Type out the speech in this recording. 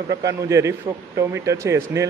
પ્રકારનું જે રિફ્રેક્ટોમીટર છે, સ્નેલ.